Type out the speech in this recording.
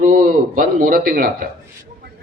ಬಂದ್ 3 ತಿಂಗಳಾತ.